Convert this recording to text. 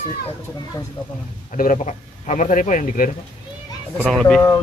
Eksekusi di lapangan. Ada berapa kamar tadi Pak yang digeledah Pak? Ada Kurang lebih.